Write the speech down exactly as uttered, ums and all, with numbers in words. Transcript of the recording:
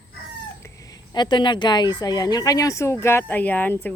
Eto na guys, ayan. Yung kanyang sugat, ayan.